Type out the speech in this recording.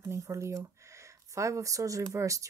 Happening for Leo. Five of Swords reversed.